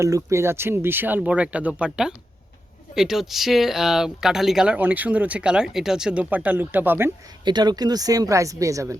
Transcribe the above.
Look পেয়ে যাচ্ছেন, বিশাল বড় একটা দোপাট্টা। এটা হচ্ছে কাঠালি কালার, অনেক সুন্দর হচ্ছে কালার। এটা হচ্ছে দোপাট্টার লুকটা পাবেন, এটারও কিন্তু সেম প্রাইস পেয়ে যাবেন।